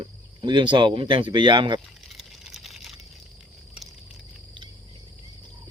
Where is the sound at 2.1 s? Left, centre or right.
Centre.